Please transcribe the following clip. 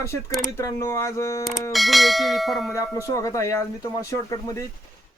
शेतकरी मित्रांनो, आज गुळवे केळी फार्ममध्ये आपलं स्वागत आहे. आज मी तुम्हाला शॉर्टकटमध्ये